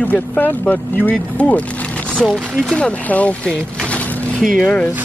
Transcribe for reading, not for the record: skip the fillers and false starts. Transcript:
You get fat, but you eat food. So eating unhealthy here is